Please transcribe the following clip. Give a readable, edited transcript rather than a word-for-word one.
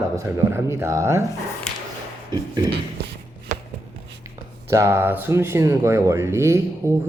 라고 설명을 합니다. 자, 숨 쉬는 거의 원리, 호흡.